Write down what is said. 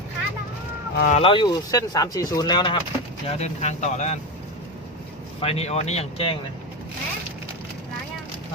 เราอยู่เส้น 340 แล้วนะครับ เดี๋ยวเดินทางต่อแล้วกัน ไฟนีออนนี่อย่างแจ้งเลย ล้างยัง